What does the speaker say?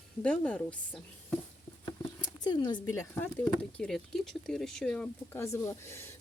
Беларуса. Це у нас біля хати, отакі рядки чотири, що я вам показувала.